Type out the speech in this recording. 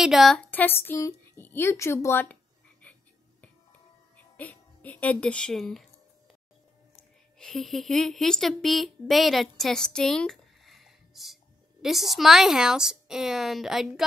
Beta testing YouTubebot edition. Here's the beta testing. This is my house, and I